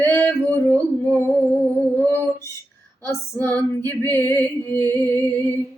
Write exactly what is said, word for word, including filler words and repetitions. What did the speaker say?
Vurulmuş aslan gibi.